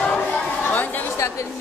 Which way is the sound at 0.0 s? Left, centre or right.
Centre.